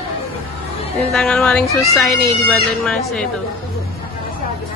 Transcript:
Rintangan paling susah ini dibantuin Mas itu.